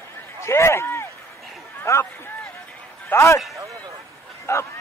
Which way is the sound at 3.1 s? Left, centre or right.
Left.